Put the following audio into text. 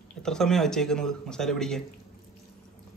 എത്ര സമയമാണ് വെച്ചേക്കുന്നത് മസാല പിടിക്കാൻ?